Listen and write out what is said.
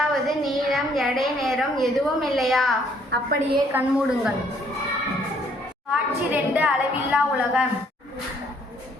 அதாவது நீளம், எடை, நேரம் எதுவும் இல்லையா? அப்படியே கண்மூடுங்கள். காட்சி 2. அளவில்லா உலகம்.